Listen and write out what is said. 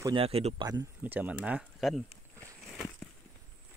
Punya kehidupan macam mana kan.